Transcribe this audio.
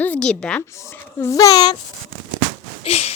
Gibi. Ve